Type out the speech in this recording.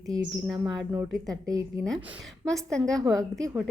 ಇಡ್ಲಿನ ಮಾಡಿ ನೋಡಿರಿ. ತಟ್ಟೆ ಇಡ್ಲಿನ ಮಸ್ತ್ ಹಂಗೆ ಅಗದಿ ಹೋಟೆಲ್.